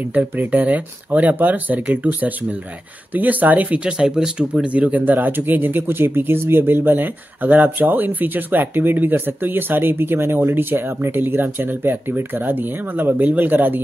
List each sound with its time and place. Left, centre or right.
0.1 s speech: right